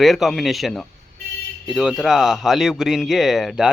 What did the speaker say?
Rare combination ಇದು. ಒಂಥರ olive ಗ್ರೀನ್ಗೆ dark.